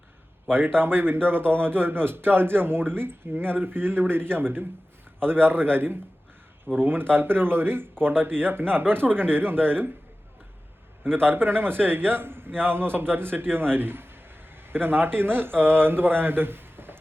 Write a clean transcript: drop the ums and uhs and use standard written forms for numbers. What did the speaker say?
വൈകിട്ടാകുമ്പോൾ ഈ വിൻഡോ ഒക്കെ തുറന്ന് വെച്ച് ഒരു നൊസ്റ്റാൾജിയ മൂഡിൽ ഇങ്ങനെ ഒരു ഫീലിൽ ഇവിടെ ഇരിക്കാൻ പറ്റും. അത് വേറൊരു കാര്യം. അപ്പോൾ റൂമിന് താല്പര്യമുള്ളവർ കോൺടാക്ട് ചെയ്യുക. പിന്നെ അഡ്വാൻസ് കൊടുക്കേണ്ടി വരും എന്തായാലും. നിങ്ങൾക്ക് താല്പര്യമുണ്ടെങ്കിൽ മെസ്സേജ് അയക്കുക, ഞാൻ ഒന്ന് സംസാരിച്ച് സെറ്റ് ചെയ്യുന്നതായിരിക്കും. പിന്നെ നാട്ടിൽ നിന്ന് എന്ത് പറയാനായിട്ട്.